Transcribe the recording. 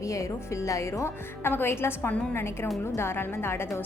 ஆயிரும், ஃபில் ஆயிரும். நமக்கு வெயிட் லாஸ் பண்ணணும்னு நினைக்கிறவங்களும் தாராளமாக இந்த அடை தோசை.